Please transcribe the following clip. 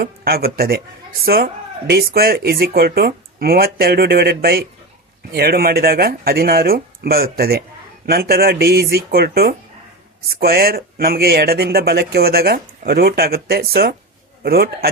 ಆಗುತ್ತದೆ. So d square is equal to 32 divided by 2 ಮಾಡಿದಾಗ 16 ಬರುತ್ತದೆ. ನಂತರ d is equal to square ನಮಗೆ ಎಡದಿಂದ ಬಲಕ್ಕೆ ಹೋದಾಗ ರೂಟ್ ಆಗುತ್ತೆ. So root.